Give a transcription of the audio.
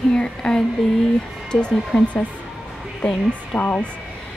Here are the Disney Princess things, dolls.